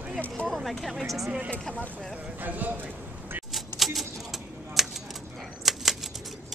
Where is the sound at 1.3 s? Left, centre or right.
Right.